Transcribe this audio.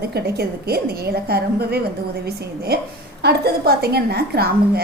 கிடைக்கிறதுக்கு இந்த ஏலக்காய் ரொம்பவே வந்து உதவி செய்யுது. அடுத்தது பார்த்திங்கன்னா கிராம்புங்க.